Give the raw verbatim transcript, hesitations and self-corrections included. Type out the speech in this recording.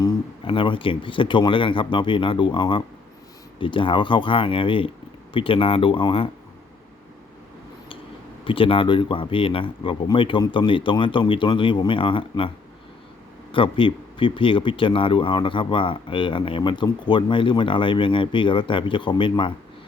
อันนั้นว่าเก่งพี่ก็ชมมาแล้วกันครับเนาะพี่นะดูเอาครับ เดี๋ยวจะหาว่าเข้าข้างไงพี่ พิจารณาดูเอาฮะ พิจารณาดูดีกว่าพี่นะเราผมไม่ชมตำหนิตรงนั้นต้องมีตรงนั้นตรงนี้ผมไม่เอาฮะนะ ก็พี่พี่พี่ก็พิจารณาดูเอานะครับ ว่าเอออันไหนมันสมควรไหมหรือมันอะไรยังไง พี่ก็แล้วแต่พี่จะคอมเมนต์มา